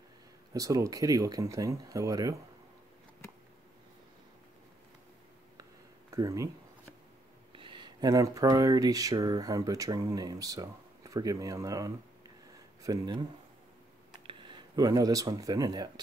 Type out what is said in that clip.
This little kitty looking thing, Aletto. Groomy. And I'm pretty sure I'm butchering the name, so forgive me on that one. Finnan. Ooh, I know this one, Venonat.